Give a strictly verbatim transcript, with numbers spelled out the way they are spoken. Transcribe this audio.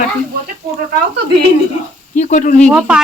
বলছে কোটোটাও তো দিইনি। কি কটুনি? ও।